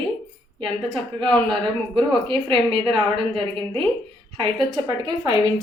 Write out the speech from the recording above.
ఎంత చక్కగా ఉన్నారో ముగ్గురు ఒకే ఫ్రేమ్ మీద రావడం జరిగింది. Height వచ్చేప్పటికే 5 inches.